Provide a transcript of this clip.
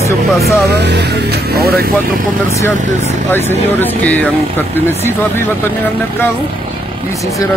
Pasada, ahora hay 4 comerciantes, hay señores que han pertenecido arriba también al mercado y sinceramente.